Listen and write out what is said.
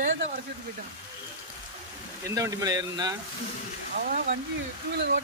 லேசாக வரைச்சிட்டு போயிட்டான். எந்த வண்டி மேலே ஏறுனா? அவன் வண்டி டூ வீலர்.